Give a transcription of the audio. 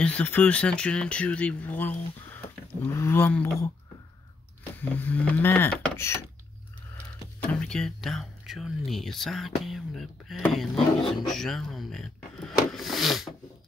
Is the first entrant into the Royal Rumble match. Time to get down on your knees. I came to pay, ladies and gentlemen.